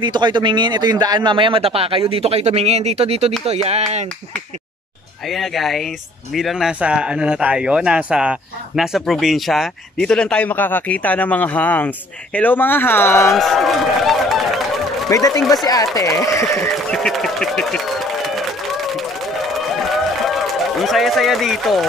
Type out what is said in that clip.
Dito kayo tumingin. Ito yung daan, mamaya madapa kayo. Dito kayo tumingin. Dito, dito, dito. Yan. Ayun na guys, bilang nasa ano na tayo, nasa probinsya, dito lang tayo makakakita ng mga hangs. Hello mga hangs. May dating ba si ate? Ang saya-saya dito.